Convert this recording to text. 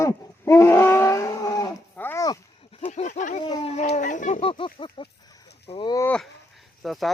เอา โอ้ สาวๆ